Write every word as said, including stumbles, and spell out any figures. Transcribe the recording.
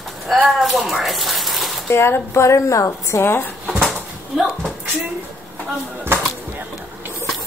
Uh, one more, that's fine. They got a butter melting. Milk.